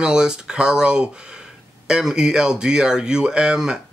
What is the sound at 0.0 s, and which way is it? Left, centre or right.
Speech, centre.